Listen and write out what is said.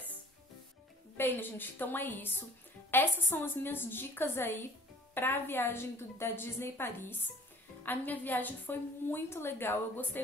Bem, gente, então é isso. Essas são as minhas dicas aí pra viagem da Disney Paris. A minha viagem foi muito legal, eu gostei.